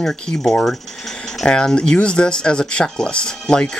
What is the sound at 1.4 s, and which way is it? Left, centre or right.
Speech, centre.